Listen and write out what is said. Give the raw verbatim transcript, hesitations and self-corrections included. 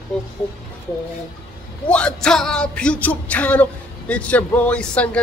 What's up, YouTube channel? It's your boy Sanga.